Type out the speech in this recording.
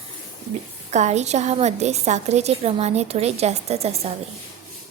काळी चहामध्ये साखरेचे प्रमाण हे थोडे जास्तच असावे.